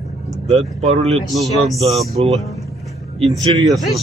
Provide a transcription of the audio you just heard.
Да, пару лет назад, да, было интересно.